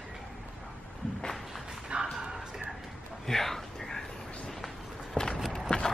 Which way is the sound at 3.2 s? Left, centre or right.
Centre.